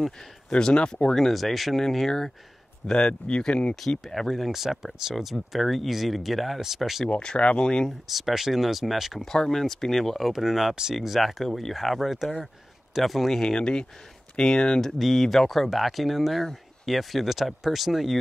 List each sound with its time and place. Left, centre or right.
0.5 s speech: left
1.1 s speech: centre
3.1 s speech: left
4.1 s speech: centre
4.5 s speech: centre
7.1 s speech: left
8.1 s speech: centre
9.2 s speech: centre
13.4 s speech: centre
14.8 s speech: centre